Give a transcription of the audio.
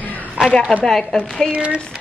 I got a bag of pears.